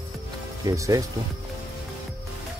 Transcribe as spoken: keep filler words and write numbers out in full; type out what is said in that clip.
¿Qué es esto?